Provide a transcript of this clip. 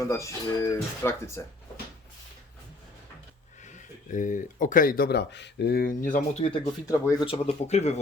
Wyglądać w praktyce. Okej, dobra. Nie zamontuję tego filtra, bo jego trzeba do pokrywy.